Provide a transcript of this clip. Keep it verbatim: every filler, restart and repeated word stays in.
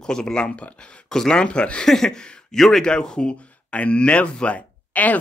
Because of Lampard. Because Lampard, you're a guy who I never, ever.